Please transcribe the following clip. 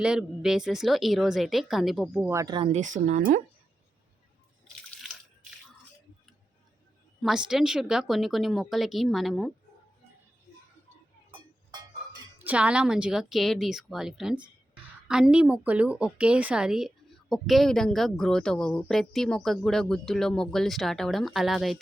బేసిస్లో ఈరోజైతే కందిపప్పు వాటర్ అందిస్తున్నాను. మస్ట్ అండ్ షుడ్గా కొన్ని కొన్ని మొక్కలకి మనము చాలా మంచిగా కేర్ తీసుకోవాలి ఫ్రెండ్స్. అన్ని మొక్కలు ఒకేసారి ఒకే విధంగా గ్రోత్ అవ్వవు. ప్రతి మొక్కకు కూడా గుత్తుల్లో మొగ్గలు స్టార్ట్ అవ్వడం అలాగైతే.